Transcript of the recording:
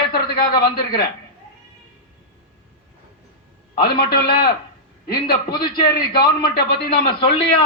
பேசுறதுக்காக வந்திருக்கிறேன். அது மட்டும் இல்ல, இந்த புதுச்சேரி கவர்மெண்ட்டை பத்தி நாம சொல்லியே.